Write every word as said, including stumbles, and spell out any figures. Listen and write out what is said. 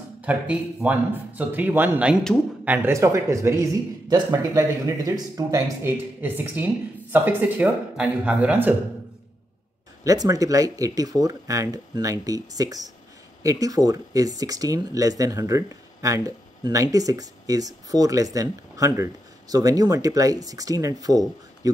thirty-one. So three one nine two, and rest of it is very easy. Just multiply the unit digits. two times eight is sixteen. Suffix it here and you have your answer. Let's multiply eighty-four and ninety-six. eighty-four is sixteen less than hundred and ninety-six is four less than hundred. So when you multiply sixteen and four, you